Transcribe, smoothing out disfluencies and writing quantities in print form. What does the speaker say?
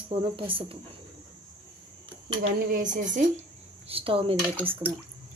Spoon పసుపు. ఇవన్నీ వేసేసి స్టవ్ మీద పెట్టేసుకుందాం.